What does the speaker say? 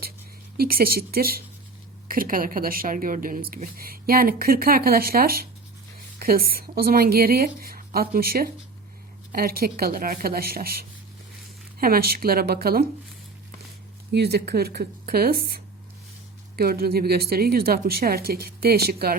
X eşittir 40 arkadaşlar, gördüğünüz gibi. Yani 40 arkadaşlar kız. O zaman geriye 60'ı erkek kalır arkadaşlar. Hemen şıklara bakalım. %40'ı kız. Gördüğünüz gibi gösteriyor. %60'ı erkek. D şıkkı.